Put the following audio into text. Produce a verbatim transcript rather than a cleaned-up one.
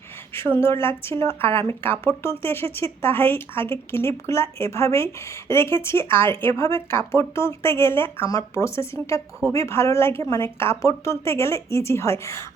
সুন্দর লাগছিল। আর আমি কাপড় তুলতে এসেছি, তাই আগে ক্লিপগুলো এভাবেই রেখেছি। আর এভাবে কাপড় তুলতে গেলে আমার প্রসেসিংটা খুবই ভালো লাগে, মানে কাপড় তুলতে গেলে ইজি হয়।